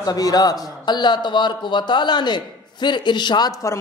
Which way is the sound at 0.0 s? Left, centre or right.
Left.